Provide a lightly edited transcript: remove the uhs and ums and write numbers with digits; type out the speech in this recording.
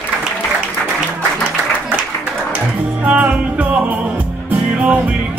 I'm gone.